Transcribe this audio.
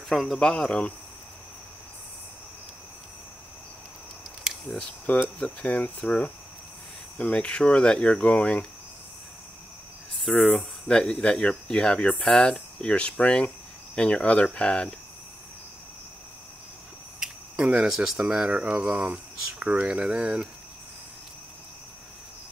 From the bottom, just put the pin through and make sure that you're going through, that you have your pad, your spring, and your other pad. And then it's just a matter of screwing it in.